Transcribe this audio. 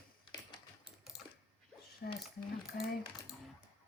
Przestań, okej.